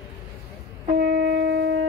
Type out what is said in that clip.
(no speech)